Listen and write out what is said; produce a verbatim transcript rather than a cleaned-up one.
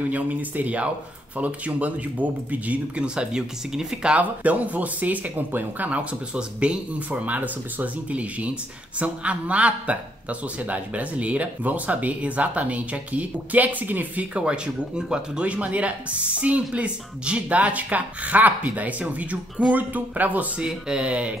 Reunião ministerial, falou que tinha um bando de bobo pedindo porque não sabia o que significava. Então vocês que acompanham o canal, que são pessoas bem informadas, são pessoas inteligentes, são a nata da sociedade brasileira, vão saber exatamente aqui o que é que significa o artigo cento e quarenta e dois de maneira simples, didática, rápida. Esse é um vídeo curto para você é,